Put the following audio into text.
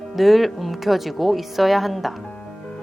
늘 움켜쥐고 있어야 한다.